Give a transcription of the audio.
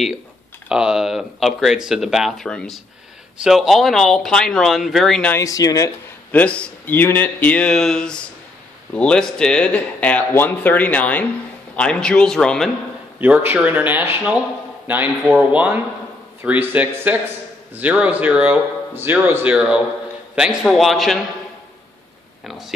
Upgrades to the bathrooms. So all in all, Pine Run, very nice unit. This unit is listed at $139. I'm Jules Roman, Yorkshire International, 941-366-0000. Thanks for watching, and I'll see